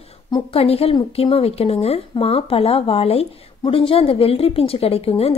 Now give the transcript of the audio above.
முக்கனிகள் முக்கியமாக வைக்கணுங்க. மா, பலா, வாழை, முடிஞ்சால் அந்த வெள்ளரி பிஞ்சு கிடைக்குங்க. அந்த